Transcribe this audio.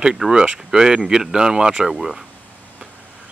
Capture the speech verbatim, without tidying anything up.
Take the risk. Go ahead and get it done while it's over with.